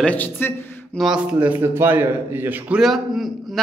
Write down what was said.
Лещици, но аз след това я шкуря.